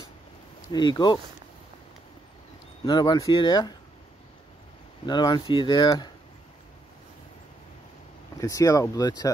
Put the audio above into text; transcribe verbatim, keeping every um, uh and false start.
There you go. Another one for you there. Another one for you there. You can see a little blue tit.